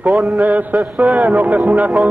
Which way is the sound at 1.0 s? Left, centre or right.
Right.